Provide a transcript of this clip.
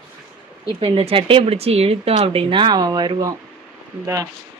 இப்போ இந்த சட்டையை பிடிச்சி இழுத்தோம் அப்படின்னா அவன் வருவான். இந்தா.